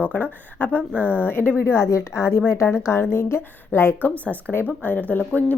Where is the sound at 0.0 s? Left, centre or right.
Left.